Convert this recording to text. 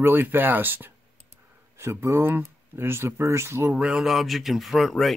Really fast. So boom, there's the first little round object in front right